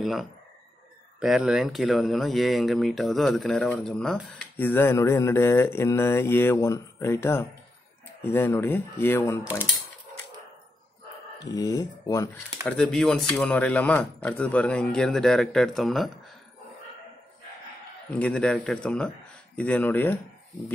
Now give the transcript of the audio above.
Parallel line கீழே வரைஞ்சோம்னா ஏ எங்கே meet ஆகுதோ அதுக்கு நேராக வரைஞ்சோம்னா இதுதான் என்னுடைய என்ன A1, ரைட்டா? இதுதான் என்னுடைய A1 point, A1. அடுத்து B1 C1 வரையலாமா? அடுத்தது பாருங்கள், இங்கேருந்து டைரெக்டாக எடுத்தோம்னா இது என்னுடைய.